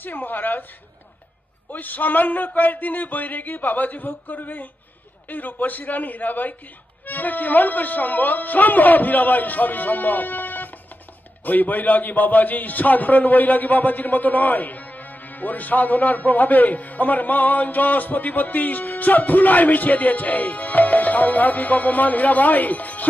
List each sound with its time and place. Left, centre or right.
0.0 s a woman's voice: left
1.7 s a man's voice: left